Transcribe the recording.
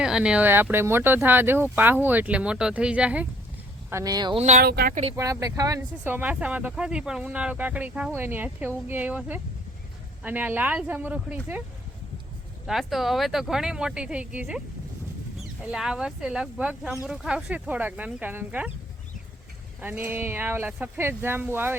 અને હવે આપણે મોટો થવા દેવું પાહું એટલે મોટો થઈ જાહે. અને ઉનાળુ કાકડી પણ આપણે ખાવાની છે. ચોમાસામાં તો ખાધી, પણ ઉનાળુ કાકડી ખાવું. એની હાથે ઉગી આવ્યો છે. અને આ લાલ જમરૂખડી છે. તો આજ તો હવે તો ઘણી મોટી થઈ ગઈ છે, એટલે આ વર્ષે લગભગ જમરૂખ આવશે થોડાક નાનકા નાનકા. અને આ ઓલા સફેદ જાંબુ આવે.